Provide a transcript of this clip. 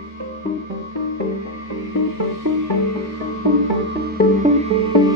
(no speech)